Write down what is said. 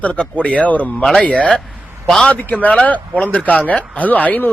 இருக்கக்கூடிய ஒரு மலைய பாதிக்கு மேல பொளந்திருக்காங்க. அதுவும் 500